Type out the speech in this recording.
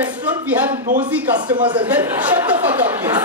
Restaurant, we have nosy customers as well. Shut the fuck up, please.